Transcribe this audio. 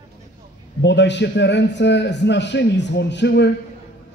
Bodaj się te ręce z naszymi złączyły.